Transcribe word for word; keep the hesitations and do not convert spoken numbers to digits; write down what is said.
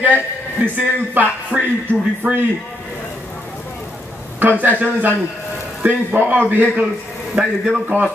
Get the same V A T free, duty free concessions and things for all vehicles that you're given cost.